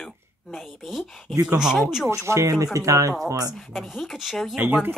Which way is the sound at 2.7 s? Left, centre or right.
Right.